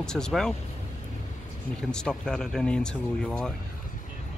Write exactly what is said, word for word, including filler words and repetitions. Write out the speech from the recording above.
As well, and you can stop that at any interval you like.